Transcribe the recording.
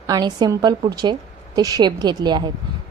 आणि सिंपल पुढचे ते शेप घेतले आहेत.